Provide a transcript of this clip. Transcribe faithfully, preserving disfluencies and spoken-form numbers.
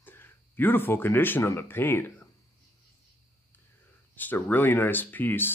Beautiful condition on the paint. Just a really nice piece.